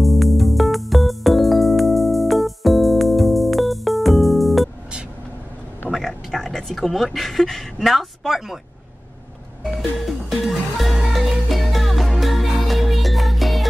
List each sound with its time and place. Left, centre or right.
0.0 s music: centre
6.0 s a sound: centre
6.9 s speech: centre
9.8 s music: centre